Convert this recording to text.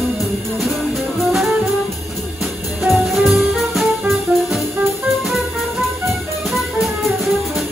(no speech)